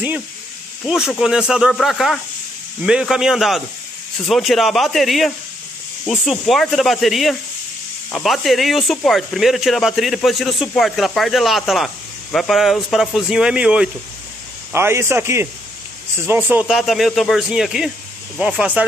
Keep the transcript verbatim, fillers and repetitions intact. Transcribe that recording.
Puxa o condensador pra cá, meio caminho andado. Vocês vão tirar a bateria, o suporte da bateria, a bateria e o suporte. Primeiro tira a bateria, depois tira o suporte, aquela parte de lata lá. Vai para os parafusinhos M oito. Aí isso aqui, vocês vão soltar também o tamborzinho aqui, vão afastar.